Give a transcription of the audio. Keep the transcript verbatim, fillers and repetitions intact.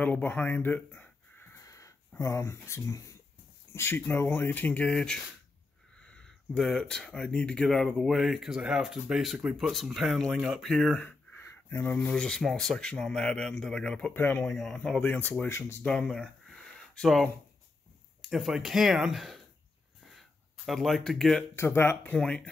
Metal behind it, um, some sheet metal eighteen gauge that I need to get out of the way because I have to basically put some paneling up here, and then there's a small section on that end that I gotta put paneling on. All the insulation's done there. So if I can, I'd like to get to that point.